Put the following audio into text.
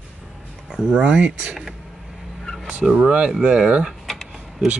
Right. So right there, there's